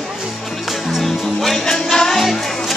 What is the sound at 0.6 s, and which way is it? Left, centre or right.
Music, centre.